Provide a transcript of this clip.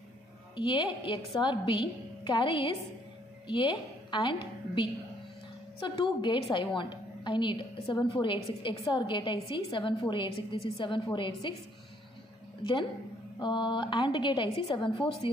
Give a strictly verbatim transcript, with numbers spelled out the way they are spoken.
A X O R B, carry is A and B. So two gates I want. I need seven four eight six X O R gate I C seven four eight six. This is seven four eight six. Then uh, AND gate I C seven four zero.